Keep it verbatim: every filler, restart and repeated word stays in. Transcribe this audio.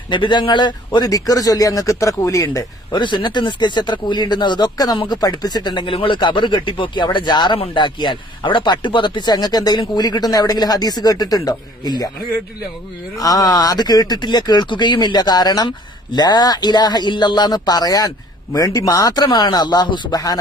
നബിതങ്ങള് ഒരു ദിക്കർ ചൊല്ലി അങ്ങക്ക് ഇത്ര കൂലിയുണ്ട്, ഒരു സുന്നത്ത് നിസ്കരിച്ച് എത്ര കൂലിയുണ്ടെന്ന് അതൊക്കെ നമുക്ക് പഠിപ്പിച്ചിട്ടുണ്ടെങ്കിൽ നിങ്ങൾ കബർ കെട്ടിപ്പോക്കി അവിടെ ജാറമുണ്ടാക്കിയാൽ അവിടെ പട്ട് പുതപ്പിച്ച് അങ്ങക്ക് എന്തെങ്കിലും കൂലി കിട്ടുന്ന എവിടെയെങ്കിലും ഹദീസ് കേട്ടിട്ടുണ്ടോ? ഇല്ല. ആ അത് കേട്ടിട്ടില്ല, കേൾക്കുകയുമില്ല. കാരണം ലാ ഇലാഹ ഇല്ലല്ലാ എന്ന് പറയാൻ വേണ്ടി മാത്രമാണ് അള്ളാഹു സുബ്ഹാന.